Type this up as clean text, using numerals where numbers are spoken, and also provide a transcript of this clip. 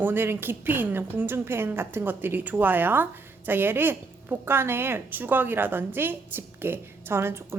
오늘은 깊이 있는 궁중팬 같은 것들이 좋아요. 자, 얘를 볶아낼 주걱이라든지 집게, 저는 조금